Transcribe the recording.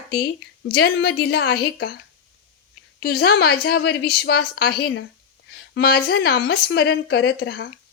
जन्म दिला आहे का? तुझा माझ्यावर विश्वास आहे ना? माझं नामस्मरण करत राहा.